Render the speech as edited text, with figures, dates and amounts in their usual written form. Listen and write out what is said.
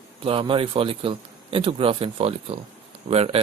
Primary follicle into Graafian follicle, where